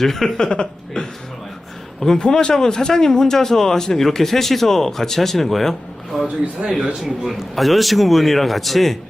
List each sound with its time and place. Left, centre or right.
0.0 s a man's voice: centre
0.3 s speech: left
2.1 s a man's voice: left; by 6.3 s centre
6.6 s speech: right
7.0 s a man's voice: centre